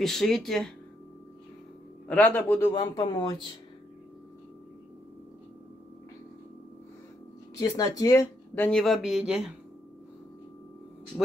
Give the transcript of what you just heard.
Пишите. Рада буду вам помочь. В тесноте, да не в обиде.